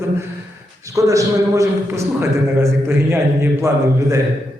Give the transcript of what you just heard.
Шкода, що ми не можемо послухати наразі, як то геніальні є плани в людей.